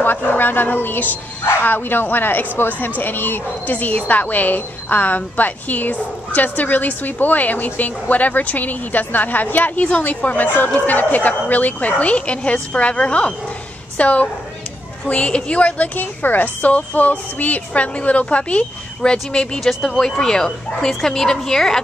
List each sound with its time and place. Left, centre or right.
0.0 s a woman's voice: left
16.0 s speech: left
19.6 s speech: centre